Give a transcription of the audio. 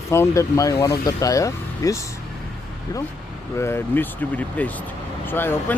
Found that my one of the tire is, needs to be replaced. So I opened.